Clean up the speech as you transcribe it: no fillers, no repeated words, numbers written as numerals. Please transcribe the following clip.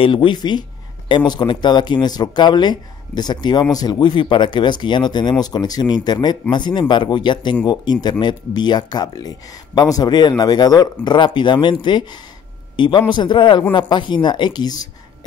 El Wi-Fi, hemos conectado aquí nuestro cable. Desactivamos el Wi-Fi para que veas que ya no tenemos conexión a internet, más sin embargo ya tengo internet vía cable. Vamos a abrir el navegador rápidamente y vamos a entrar a alguna página X.